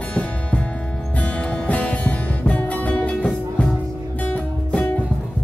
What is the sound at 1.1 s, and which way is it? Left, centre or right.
Music, left.